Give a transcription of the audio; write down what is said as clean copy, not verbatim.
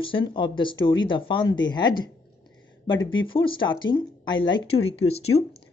Of the story, The Fun They Had. But before starting, I like to request you.